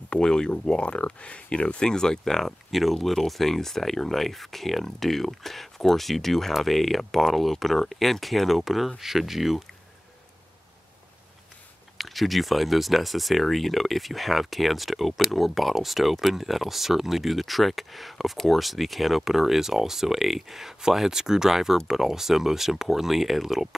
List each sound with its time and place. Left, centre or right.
0.1 s speech: centre
2.7 s speech: centre
12.0 s speech: centre